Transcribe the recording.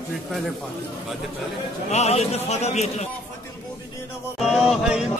पहले। हाँ, ये।